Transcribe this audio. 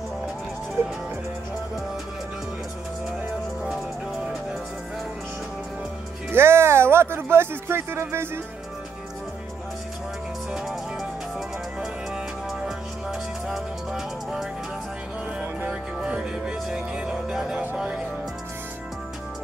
Yeah, walk through the bushes, creep through the bushes.